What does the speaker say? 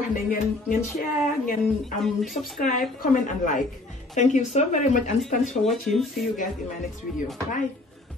Wax ne ngeen share, ngeen am subscribe, comment and like. Thank you so very much and thanks for watching. See you guys in my next video. Bye.